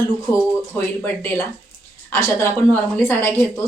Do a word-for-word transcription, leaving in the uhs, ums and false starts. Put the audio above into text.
Look हो होईल बड्डेला. अशा तर आपण नॉर्मली साड्या घेतो.